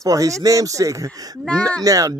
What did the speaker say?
For his name's sake. Now,